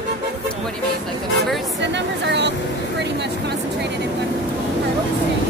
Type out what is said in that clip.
What do you mean, like the numbers? The numbers are all pretty much concentrated in one part of the city.